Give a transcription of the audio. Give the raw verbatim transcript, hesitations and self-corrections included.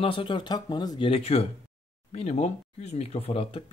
Kondansatör takmanız gerekiyor. Minimum yüz mikrofaradlık.